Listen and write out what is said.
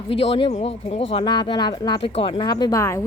วิดีโอนี้ผมก็ขอลาไปก่อนนะครับบ๊ายบาย。